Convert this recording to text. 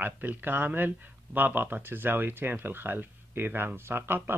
بالكامل ضبطت الزاويتين في الخلف. إذا سقط.